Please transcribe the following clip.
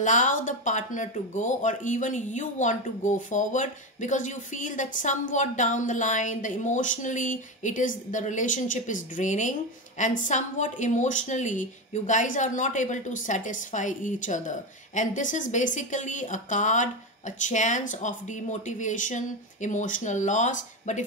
Allow the partner to go, or even you want to go forward because you feel that somewhat down the line, the emotionally it is the relationship is draining, and somewhat emotionally you guys are not able to satisfy each other. And this is basically a card, a chance of demotivation, emotional loss. But if